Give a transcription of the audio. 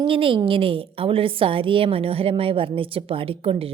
ഇങ്ങനെ ഇങ്ങനെ അവളൊരു സാരിയെ മനോഹരമായി വർണ്ണിച്ച് പാടിക്കൊണ്ടിരുന്നു.